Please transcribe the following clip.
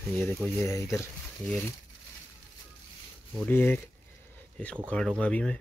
ये देखो ये है इधर, ये रही मूली एक, इसको काटूंगा अभी मैं।